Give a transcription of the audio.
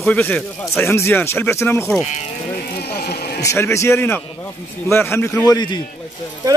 خويا بخير، صحيح مزيان. شحال بعتنا من الخروف؟ شحال بعتيها لينا؟ الله يرحم لك الوالدين.